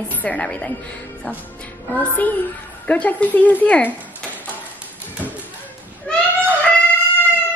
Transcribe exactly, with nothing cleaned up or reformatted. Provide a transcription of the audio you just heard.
Sister and everything. So we'll see. Go check to see who's here.